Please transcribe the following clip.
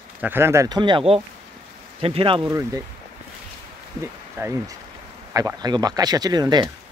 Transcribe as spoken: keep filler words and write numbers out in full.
자, 가장자리 톱니하고 잼피나무를 이제, 이제, 자, 이제 아이고, 아이고, 막 가시가 찔리는데.